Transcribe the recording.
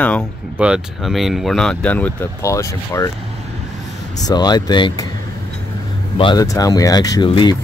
Now, but I mean, we're not done with the polishing part. So I think by the time we actually leave,